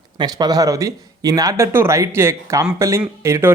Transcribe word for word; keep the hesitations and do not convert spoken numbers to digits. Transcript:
Next పదహారవది, In order to write a compelling editorial.